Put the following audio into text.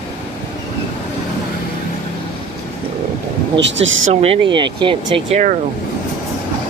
There's just so many I can't take care of them.